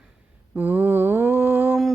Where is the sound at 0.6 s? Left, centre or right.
Right.